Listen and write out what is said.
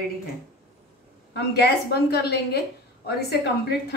Ready है। हम gas बंद कर लेंगे और इसे कंप्लीट।